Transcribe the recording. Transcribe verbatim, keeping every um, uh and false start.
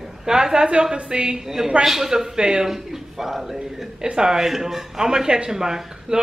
Guys, as you can see, the prank was a fail. Violated. It's alright though. I'm gonna catch him back.